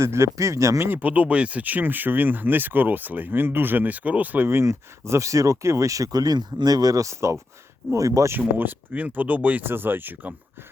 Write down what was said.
Для півдня мені подобається чим, що він низькорослий. Він дуже низькорослий, він за всі роки вище колін не виростав. Ну і бачимо, ось він подобається зайчикам.